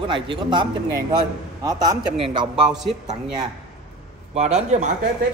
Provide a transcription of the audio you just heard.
Cái này chỉ có 800.000 thôi. Đó, 800.000 đồng bao ship tận nhà. Và đến với mã kế tiếp.